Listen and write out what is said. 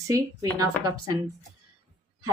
See, Queen of Cups and.